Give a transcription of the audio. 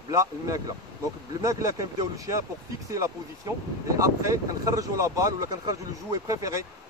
بلا الماكلة. Donc بالماكله كنبداو le chien pour fixer la position et après كنخرجوا la balle ولا كنخرجوا le jouet préféré.